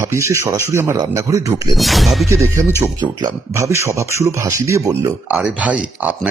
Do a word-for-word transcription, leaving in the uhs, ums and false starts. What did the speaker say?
ভাবি এসে সরাসরি আমার রান্নাঘরে ঢুকলেন। ভাবিকে দেখে আমি চমকে উঠলাম। ভাবি স্বভাবসুলভ হাসি দিয়ে বলল, আরে ভাই, আপনাকে।